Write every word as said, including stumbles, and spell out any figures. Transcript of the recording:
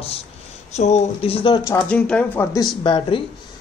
So this is the charging time for this battery.